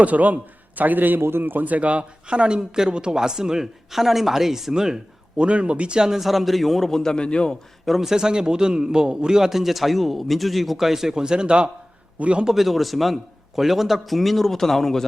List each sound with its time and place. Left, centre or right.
0.0 s a man's voice: right
0.8 s a man's voice: right
2.3 s a man's voice: right
5.4 s a man's voice: right
5.9 s a man's voice: right
6.1 s a man's voice: centre
6.8 s a man's voice: centre
7.2 s a man's voice: left
7.9 s a man's voice: centre
8.1 s a man's voice: right
9.4 s a man's voice: centre
11.2 s a man's voice: right
12.2 s a man's voice: right
12.5 s a man's voice: centre